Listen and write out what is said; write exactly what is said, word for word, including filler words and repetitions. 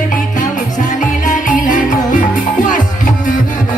Dikawin salila-lilana. Was.